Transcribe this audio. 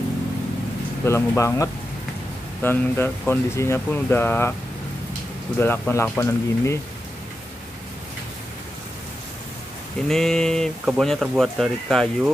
Udah lama banget dan kondisinya pun udah lakban-lakbanan gini. Ini kebunnya terbuat dari kayu.